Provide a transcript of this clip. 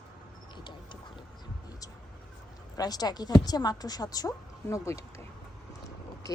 এটা একটু খুলে দেখেন, এই যে প্রাইসটা একই থাকছে মাত্র 790 টাকায়। ওকে।